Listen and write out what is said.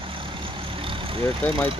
Airtime ai.